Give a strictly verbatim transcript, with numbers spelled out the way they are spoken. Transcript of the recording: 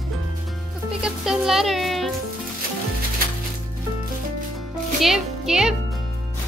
Go pick up the letters. Give, give.